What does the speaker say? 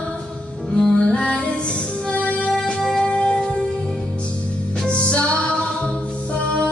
Moonlight is night, song.